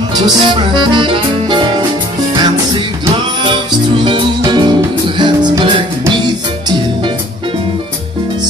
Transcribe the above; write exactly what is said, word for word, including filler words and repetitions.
To spread fancy gloves through hands beneath dear.